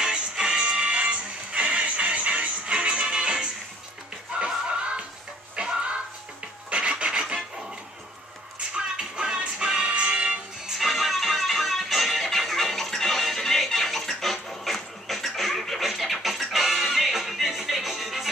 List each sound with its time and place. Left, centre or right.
0.0 s music: right
4.5 s music: right
6.7 s filing: right
8.7 s music: right
10.8 s music: centre